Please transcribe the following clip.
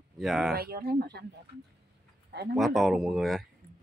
Dạ. Quay vô thấy màu xanh đẹp. Quá to luôn mọi người ơi.